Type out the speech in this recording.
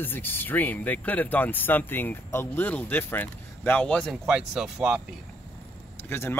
Is extreme. They could have done something a little different that wasn't quite so floppy. Because in